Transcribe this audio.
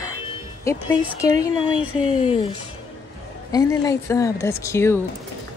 It plays scary noises. And it lights up. That's cute.